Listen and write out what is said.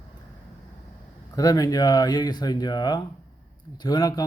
그 다음에 이제 여기서 이제 전압.